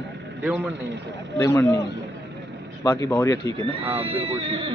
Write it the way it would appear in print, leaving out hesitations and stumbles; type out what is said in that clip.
देवमन नहीं है सर। देवमन नहीं है, बाकी बावरिया ठीक है ना? हाँ बिल्कुल ठीक।